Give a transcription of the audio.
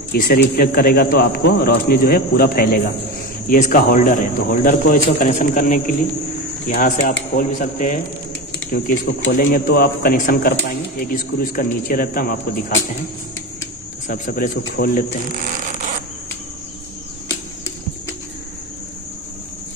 इसे रिफ्लेक्ट करेगा तो आपको रोशनी जो है पूरा फैलेगा। ये इसका होल्डर है, तो होल्डर को इसको कनेक्शन करने के लिए यहाँ से आप खोल भी सकते हैं, क्योंकि इसको खोलेंगे तो आप कनेक्शन कर पाएंगे। एक स्क्रू इसका नीचे रहता है, हम आपको दिखाते हैं। तो सबसे पहले इसको खोल लेते हैं।